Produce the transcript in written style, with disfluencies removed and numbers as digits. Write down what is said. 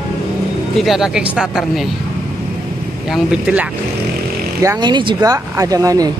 Tidak ada Kickstarter nih. Yang betelak. Yang ini juga ada nggak nih?